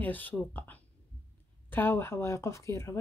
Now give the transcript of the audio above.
Ee suuqa kaa waxa waaye qofkii raba.